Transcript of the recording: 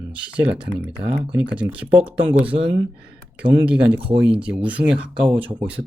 시제를 나타냅니다. 그러니까 지금 기뻤던 것은 경기가 이제 거의 이제 우승에 가까워지고.